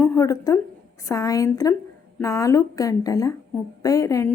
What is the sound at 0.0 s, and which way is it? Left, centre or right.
A woman's voice, centre.